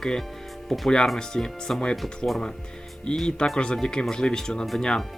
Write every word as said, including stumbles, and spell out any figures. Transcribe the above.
Популярності самої платформи, і також завдяки можливістю надання.